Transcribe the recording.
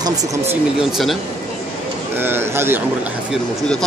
55 مليون سنة. هذه عمر الأحافير الموجودة.